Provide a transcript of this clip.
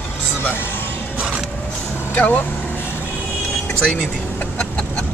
失败。क्या हुआ? सही नहीं थी।